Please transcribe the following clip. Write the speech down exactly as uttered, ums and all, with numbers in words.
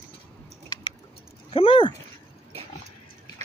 Come here.